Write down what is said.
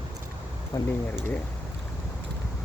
வண்டிங்க இருக்குது.